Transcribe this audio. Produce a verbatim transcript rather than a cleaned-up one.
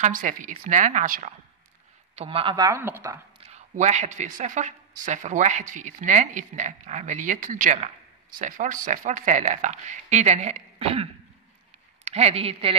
خمسة في اثنان عشرة، ثم أضع النقطة. واحد في صفر صفر، واحد في اثنان اثنان، عملية الجمع صفر صفر ثلاثة. إذا هذه الثلاثة.